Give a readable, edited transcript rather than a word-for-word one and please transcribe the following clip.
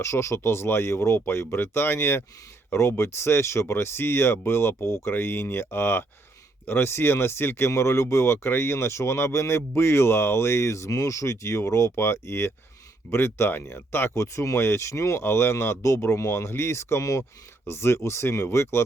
Що то зла Європа і Британія робить все, щоб Росія била по Україні. А Росія настільки миролюбива країна, що вона би не била, але її змушують Європа і Британія. Так, оцю маячню, але на доброму англійському з усіми викладками.